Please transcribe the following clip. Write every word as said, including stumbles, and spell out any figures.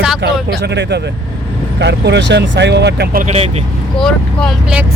Corporation ಕಡೆ ಐತೆ ಅದು. ಕಾರ್ಪೊರೇಷನ್ ಸಾಯಿಬಾಬಾ ಟೆಂಪಲ್ ಕಡೆ ಐತಿ. Court complex.